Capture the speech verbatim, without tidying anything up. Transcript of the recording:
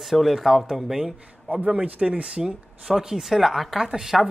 Ser o letal também. Obviamente tem Lee Sin, só que, sei lá, a carta-chave.